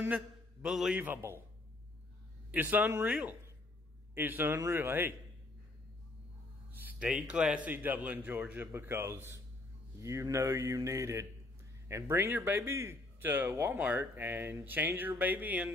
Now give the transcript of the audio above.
Unbelievable. It's unreal. It's unreal. Hey, stay classy, Dublin, Georgia, because you know you need it. And bring your baby to Walmart and change your baby.